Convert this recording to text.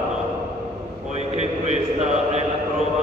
Poiché questa è la prova.